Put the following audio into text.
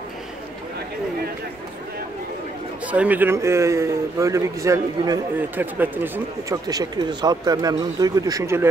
Sayın Müdürüm, böyle bir güzel günü tertip ettiğiniz için çok teşekkür ederiz. Halk da memnun. Duygu düşünceleri.